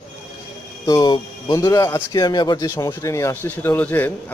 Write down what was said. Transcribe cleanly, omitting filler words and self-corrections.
তো বন্ধুরা, আজকে আমি আবার যে সমস্যাটা নিয়ে আসছি সেটা হলো যে